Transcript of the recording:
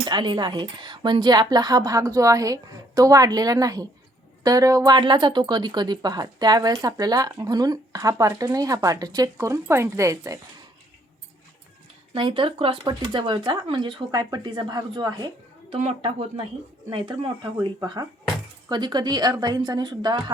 आलेला आहे, म्हणजे आपला हा भाग जो आहे तो वाढलेला नाही, तर वाढला जातो कधी कधी पहा. त्यावेळेस आपल्याला म्हणून हा पार्ट नाही हा पार्ट चेक करून पॉईंट द्यायचा आहे, नाहीतर क्रॉसपट्टीजवळचा म्हणजेच हो काय पट्टीचा भाग जो आहे तो मोठा होत नाही, नाहीतर मोठा होईल पहा. कधी कधी अर्धा इंचाने सुद्धा हा.